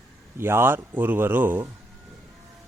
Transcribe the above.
யார் ஒருவரோ.